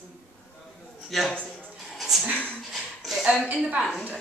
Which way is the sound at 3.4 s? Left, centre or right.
Right.